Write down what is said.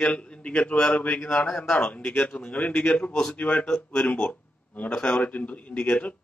Indicator വേറെ ഉപയോഗിക്കുന്നതാണ്. എന്താണോ ഇൻഡിക്കേറ്റർ, നിങ്ങളുടെ ഇൻഡിക്കേറ്റർ പോസിറ്റീവായിട്ട് വരുമ്പോൾ, നിങ്ങളുടെ ഫേവറേറ്റ് ഇൻഡിക്കേറ്റർ.